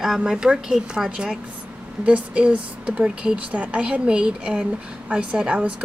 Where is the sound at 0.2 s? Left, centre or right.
Centre.